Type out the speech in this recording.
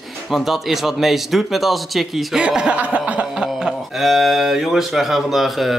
Want dat is wat Mees doet met al zijn chickies. Jongens, wij gaan vandaag.